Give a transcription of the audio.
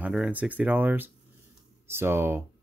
$160. So